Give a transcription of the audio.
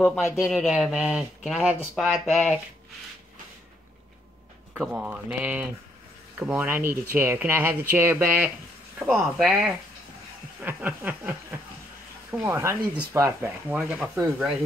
Put my dinner there, man. Can I have the spot back? Come on, man. Come on, I need a chair. Can I have the chair back? Come on, Bear. Come on, I need the spot back. I want to get my food right here.